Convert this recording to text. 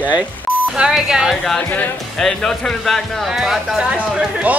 Okay. All right, guys. All right, guys. Hey, no turning back now. $5,000.